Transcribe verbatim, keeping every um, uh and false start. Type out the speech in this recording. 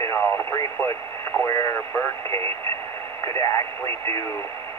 You know, three foot square bird cage could actually do.